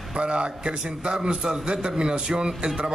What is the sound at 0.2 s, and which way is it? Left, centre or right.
A man's voice, right.